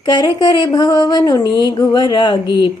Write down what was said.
ಕರೆ ಕರೆ ಭವವನ್ನು ನೀಗುವರಾಗಿ.